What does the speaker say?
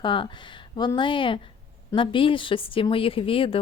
Вони на більшості моїх відео.